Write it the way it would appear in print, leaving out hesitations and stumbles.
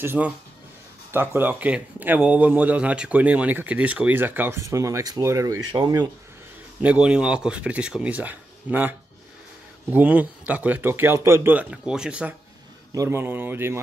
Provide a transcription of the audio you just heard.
Precizno. Tako da ok, evo ovo je model, znači, koji nema nikakve diskove iza kao što smo imali na Exploreru i Xiaomiju, nego on ima ovako s pritiskom iza na gumu, tako da je to ok, ali to je dodatna kočnica. Normalno on ovdje ima.